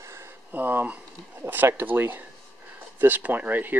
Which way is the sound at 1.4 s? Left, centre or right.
Right.